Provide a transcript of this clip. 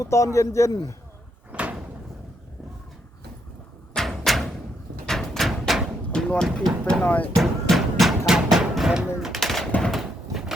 ตอนเย็นๆ คำนวณผิดไปหน่อย ขาดแผ่นหนึ่ง